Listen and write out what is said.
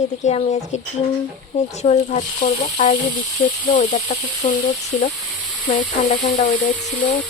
এদিকে আমি আজকে ডিমের ঝোল ভাত করব। আর আজকে বৃষ্টি হচ্ছিলো, ওয়েদারটা খুব সুন্দর ছিল, মানে ঠান্ডা ঠান্ডা ওয়েদার ছিল।